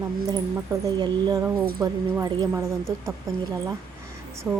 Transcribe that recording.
ನಮ್ದು ಹೆಣ್ಮಕ್ಳದ್ದು ಎಲ್ಲರ ಹೋಗಿ ಬರ್ರಿ ನೀವು, ಅಡುಗೆ ಮಾಡೋದಂತೂ ತಪ್ಪಂಗಿಲ್ಲಲ್ಲ. ಸೊ.